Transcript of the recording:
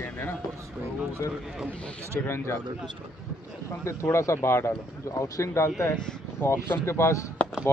गेंद है ना, वो उधर रन जाता है। के थोड़ा सा बाहर डालो, जो आउटस्विंग डालता है वो ऑफ स्टंप के पास।